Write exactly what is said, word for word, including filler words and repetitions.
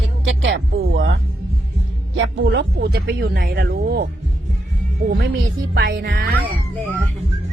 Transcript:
จะแกะปู่เหรอ แกะปู่แล้วปู่จะไปอยู่ไหนล่ะลูก ปู่ไม่มีที่ไปนะ แหล่แหล่